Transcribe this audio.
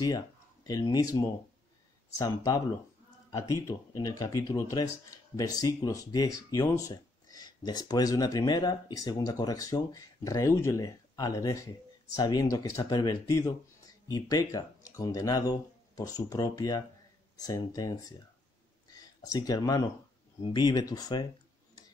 El mismo San Pablo a Tito en el capítulo 3, versículos 10 y 11. Después de una primera y segunda corrección, rehúyele al hereje, sabiendo que está pervertido y peca, condenado por su propia sentencia. Así que, hermano, vive tu fe.